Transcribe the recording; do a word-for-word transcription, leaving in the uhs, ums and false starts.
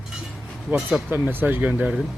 WhatsApp'tan mesaj gönderdim.